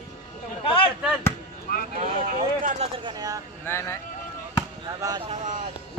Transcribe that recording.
नाही नाही. शाबास शाबास.